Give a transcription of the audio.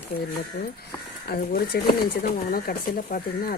போயிருந்தப்போ அது ஒரு செடி நினச்சி தான் வாங்கினோம். கடைசியில் பார்த்தீங்கன்னா.